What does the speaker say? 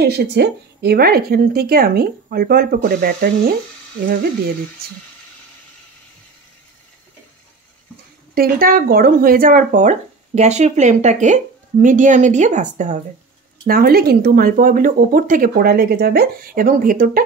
এসেছে। এবার এখান থেকে আমি অল্প অল্প করে ব্যাটার নিয়ে এভাবে দিয়ে দিচ্ছি। তেলটা গরম হয়ে যাওয়ার পর গ্যাসের ফ্লেমটাকে মিডিয়ামে দিয়ে ভাজতে হবে, না হলে কিন্তু মালপোয়াগুলো ওপর থেকে পোড়া লেগে যাবে এবং ভেতরটা।